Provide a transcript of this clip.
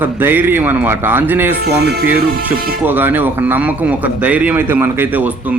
ధైర్యం అనమాట. ఆంజనేయ స్వామి పేరు చెప్పుకోగానే ఒక నమ్మకం, ఒక ధైర్యం అయితే మనకైతే వస్తుంది.